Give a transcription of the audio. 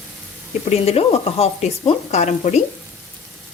ఇప్పుడు ఇందులో ఒక half tea spoon కారం పొడి.